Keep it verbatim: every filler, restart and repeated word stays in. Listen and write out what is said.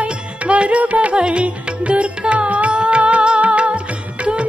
வருபவள் Durga.